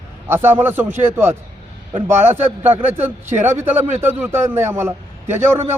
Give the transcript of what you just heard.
असा आम्हाला संशय येतो आज. पण बाळासाहेब ठाकरेचा चेहरा बी त्याला मिळता जुळता नाही आम्हाला. त्याच्यावरून मी.